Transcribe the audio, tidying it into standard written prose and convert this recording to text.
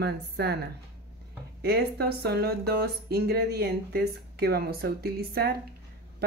Manzana. Estos son los dos ingredientes que vamos a utilizar.